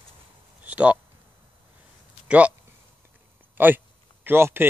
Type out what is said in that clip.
Stop. Drop. Oi. Drop it.